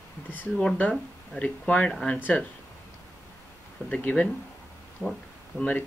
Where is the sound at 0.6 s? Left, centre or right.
Centre.